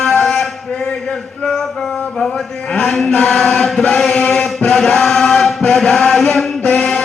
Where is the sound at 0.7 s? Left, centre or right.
Left.